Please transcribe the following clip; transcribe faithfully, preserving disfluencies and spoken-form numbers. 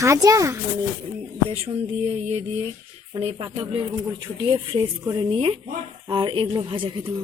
ভাজা। মানে বেসন দিয়ে ইয়ে দিয়ে, মানে এই পাতাগুলো এরকম করে ছুটিয়ে ফ্রেশ করে নিয়ে আর এগুলো ভাজা খেতে।